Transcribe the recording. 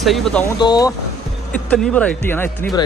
सही बताऊं तो इतनी वैरायटी है ना, इतनी वैरायटी।